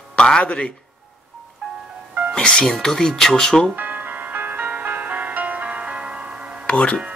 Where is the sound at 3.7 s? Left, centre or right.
Right.